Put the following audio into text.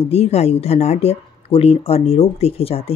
दीर्घायु, धनाढ्य, कुलीन और निरोग देखे जाते।